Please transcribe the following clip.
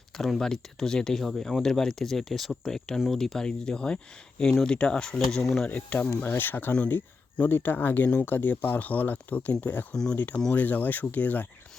কারণ বাড়িতে তো যেতেই হবে। আমাদের বাড়িতে যেতে ছোট্ট একটা নদী পাড়ি দিতে হয়। এই নদীটা আসলে যমুনার একটা শাখা নদী। নদীটা আগে নৌকা দিয়ে পার হওয়া লাগতো, কিন্তু এখন নদীটা মরে যাওয়ায় শুকিয়ে যায়।